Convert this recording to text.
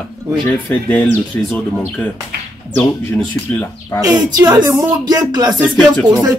Oui. J'ai fait d'elle le trésor de mon cœur. Donc, je ne suis plus là. Pardon. Et tu as les mots bien classés, bien posés.